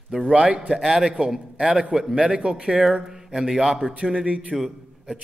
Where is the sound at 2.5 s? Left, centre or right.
Right.